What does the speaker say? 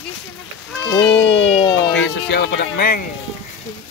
Oh. Bakti sosial pada Meng.